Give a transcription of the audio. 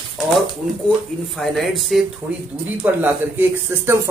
और उनको इनफाइनाइट से थोड़ी दूरी पर ला करके एक सिस्टम।